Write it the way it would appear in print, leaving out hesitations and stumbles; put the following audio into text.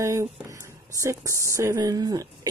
5, 6, 7,